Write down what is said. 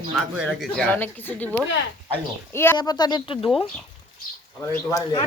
অনেক কিছু দিব। ইয়া পাতাটা একটু দো।